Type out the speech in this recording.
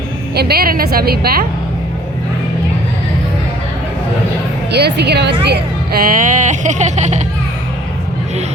என் பேர் என்ன சாமி? இப்போ யோசிக்கிற பத்தி.